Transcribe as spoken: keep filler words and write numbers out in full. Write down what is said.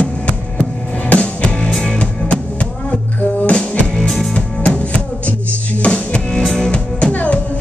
I wanna go on fourteenth Street. No.